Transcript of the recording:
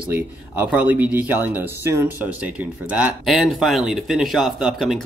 I'll probably be decaling those soon, so stay tuned for that. And finally, to finish off the upcoming